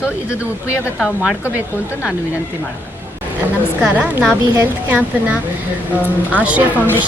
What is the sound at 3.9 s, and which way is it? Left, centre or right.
Speech, centre.